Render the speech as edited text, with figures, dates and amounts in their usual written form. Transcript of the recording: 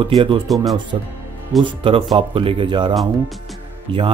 होती है दोस्तों, मैं उस तरफ आपको लेके जा रहा हूँ। यहाँ।